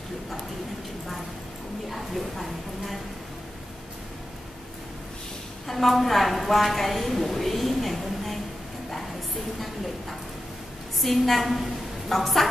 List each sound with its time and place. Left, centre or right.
1.9 s speech: centre
5.7 s a woman's voice: centre
11.0 s a woman's voice: centre